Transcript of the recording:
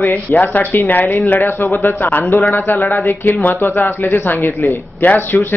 यासाठी न्यायालयीन लढ्यासोबतच आंदोलनाचा लढा देखील महत्त्वाचा असल्याचे सांगितले. त्यास शिवसेना.